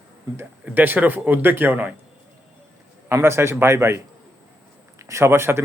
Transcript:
দেশের ঊর্ধ্বে কেউ নয়। আমরা চাই ভাই ভাই, সবার সাথে।